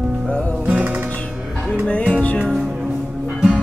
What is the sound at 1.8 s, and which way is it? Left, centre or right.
Music, centre.